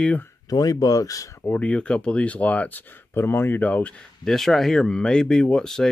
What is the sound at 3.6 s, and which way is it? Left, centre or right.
Speech, left.